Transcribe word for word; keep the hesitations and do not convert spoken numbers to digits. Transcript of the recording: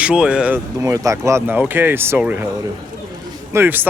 Що, я думаю, так, ладно, окей, sorry, говорю. Ну і встав.